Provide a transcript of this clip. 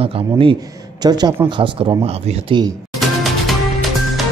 કામોની ચર્ચા પણ ખાસ કરવામાં આવી હતી.